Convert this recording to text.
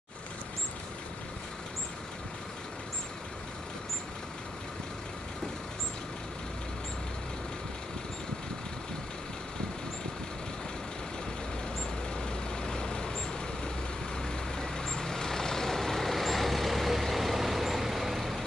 (no speech)